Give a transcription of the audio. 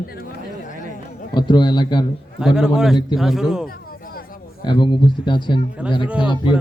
অত্র এলাকার গণ্যমান্য ব্যক্তিবর্গ এবং উপস্থিত আছেন যারা খেলা প্রিয়।